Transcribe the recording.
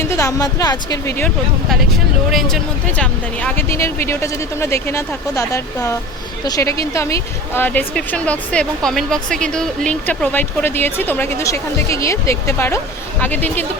কিন্তু দাম মাত্র আজকের ভিডিওর প্রথম কালেকশন লো রেঞ্জের মধ্যে জামদানি। আগের দিনের ভিডিওটা যদি তোমরা দেখে না থাকো দাদার, তো সেটা কিন্তু আমি ডেসক্রিপশন বক্সে এবং কমেন্ট বক্সে কিন্তু লিঙ্কটা প্রোভাইড করে দিয়েছি, তোমরা কিন্তু সেখান থেকে গিয়ে দেখতে পারো। আগের দিন কিন্তু।